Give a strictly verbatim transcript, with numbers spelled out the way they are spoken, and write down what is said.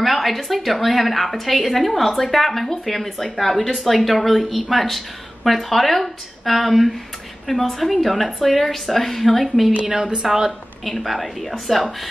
Out. I just like don't really have an appetite. Is anyone else like that? My whole family's like that. We just like don't really eat much when it's hot out. Um, but I'm also having donuts later, so I feel like maybe, you know, the salad ain't a bad idea. So.